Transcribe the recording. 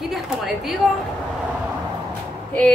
Orquídeas, como les digo.